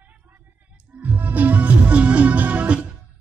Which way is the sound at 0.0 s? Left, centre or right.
Right.